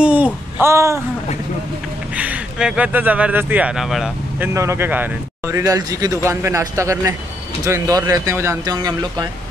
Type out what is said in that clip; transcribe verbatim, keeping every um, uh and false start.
मेरे को तो ज़बरदस्ती आना पड़ा इन दोनों के कारण। भंवरीलाल जी की दुकान पे नाश्ता करने, जो इंदौर रहते हैं वो जानते होंगे हम लोग कहाँ हैं।